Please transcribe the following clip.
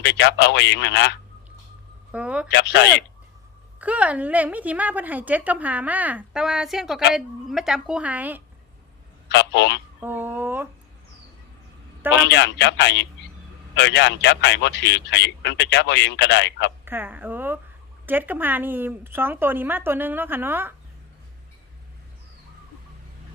ไปจับเอาเองนะ โอ้ จับใส่ คืออันเลขมีที่มาเพิ่นให้7กับ5มาแต่ว่าเซียนกอไก่มาจับคู่ให้ ครับผม โอ้แต่ว่า ผมย่านจับให้ย่านจับให้บ่ถือให้เพิ่นไปจับเอาเองก็ได้ครับ ค่ะ โอ้7กับ5นี่สองตัวนี้มาตัวหนึ่งเนาะค่ะเนาะ